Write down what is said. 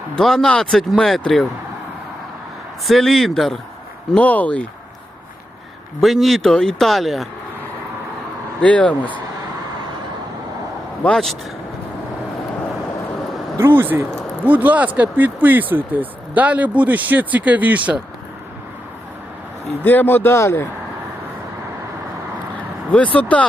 12 метрів. Циліндр новий. Беніто, Італія. Дивимось. Бачите? Друзі, будь ласка, підписуйтесь. Далі буде ще цікавіше. Йдемо далі. Висота.